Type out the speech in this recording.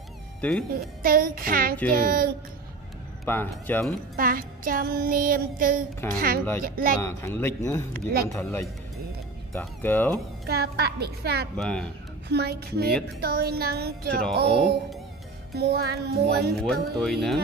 ទិស ទិសខាងជើង ប៉ះចំ ប៉ះចំនាមទិសខាងលិច បាទខាងលិចណាយើងអានថាលិចតោះក កបដិស័ព្ទ បាទ ថ្មីគ្មានផ្ទុយនឹងច្រអូមួនមួន ផ្ទុយនឹង។